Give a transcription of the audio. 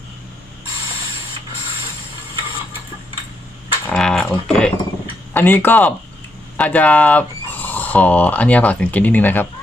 โอเค อันนี้ก็ อาจจะขออันนี้ฝากสังเกตนิดนึงนะครับ